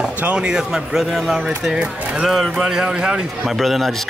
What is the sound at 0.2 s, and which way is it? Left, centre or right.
Speech, centre.